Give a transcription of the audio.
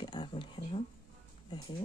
اعمل هنا اهي.